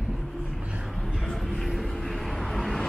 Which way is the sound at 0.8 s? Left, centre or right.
Centre.